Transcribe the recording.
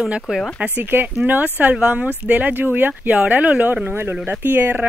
Una cueva, así que nos salvamos de la lluvia y ahora el olor, ¿no? El olor a tierra.